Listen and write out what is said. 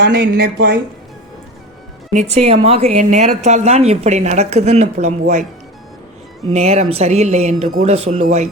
தானே நினைப்பாய். நிச்சயமாக என் நேரத்தால் தான் இப்படி நடக்குதுன்னு புலம்புவாய். நேரம் சரியில்லை என்று கூட சொல்லுவாய்.